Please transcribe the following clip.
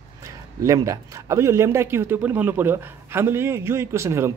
Lambda. अब यो lambda के हो, त्यो पनि भन्नु पर्यो। हामीले यो इक्वेसन हेरौँ।